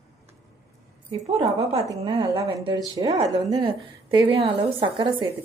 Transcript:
இப்போது ரவை பார்த்திங்கன்னா நல்லா வெந்துடுச்சு. அதில் வந்து தேவையான அளவு சர்க்கரை சேர்த்து.